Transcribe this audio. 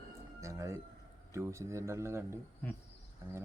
ഞങ്ങൾ ട്യൂഷൻ സെന്ററിൽ കണ്ട് അങ്ങനെ.